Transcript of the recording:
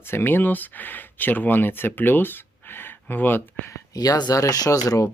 Це мінус, червоний — це плюс. Вот. Я зараз що зроблю?